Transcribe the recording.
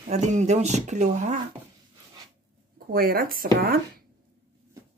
غادي نبداو نشكلوها كويرات صغار.